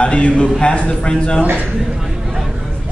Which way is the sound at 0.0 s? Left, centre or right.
Left.